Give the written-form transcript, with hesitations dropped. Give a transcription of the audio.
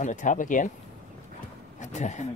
On the top again.